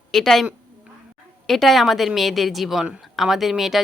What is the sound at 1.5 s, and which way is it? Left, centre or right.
Speech, centre.